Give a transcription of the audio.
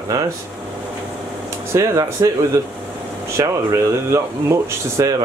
Nice. So yeah, that's it with the shower really. There's not much to say about.